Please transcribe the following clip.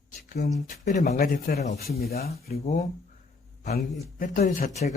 지금 특별히 망가진 셀은 없습니다. 그리고 배터리 자체가